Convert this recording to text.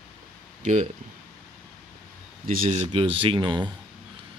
Good. This is a good signal.